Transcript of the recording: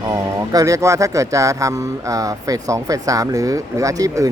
อ๋อ ก็เรียกว่าถ้าเกิดจะทำเฟส2เฟส3หรืออาชีพอื่น